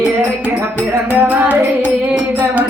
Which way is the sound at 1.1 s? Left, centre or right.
Right.